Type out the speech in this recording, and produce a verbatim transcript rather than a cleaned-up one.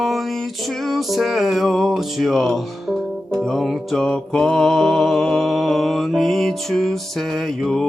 권위 주세요. 주여, 영적 권위 주세요.